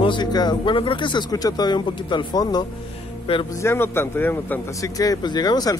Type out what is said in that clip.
Música, bueno, creo que se escucha todavía un poquito al fondo, pero pues ya no tanto, ya no tanto. Así que pues llegamos al